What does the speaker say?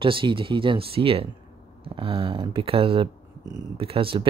Just he didn't see it because the